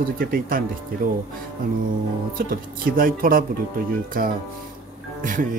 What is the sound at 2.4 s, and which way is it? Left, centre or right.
Speech, right.